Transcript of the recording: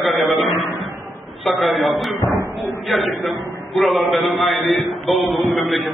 Sakarya benim Sakarya. Bu gerçekten buralar benim aynı doğduğum memleket.